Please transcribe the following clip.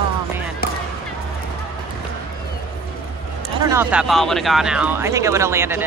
Oh, man. I don't know if that ball would have gone out. I think it would have landed